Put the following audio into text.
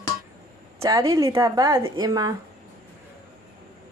ચારી લીધા બાદ એમાં.